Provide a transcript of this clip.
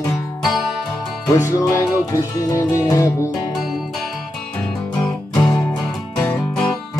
Whistle and go fishing in the heaven.